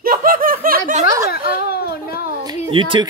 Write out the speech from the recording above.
My brother? Oh no. He's You two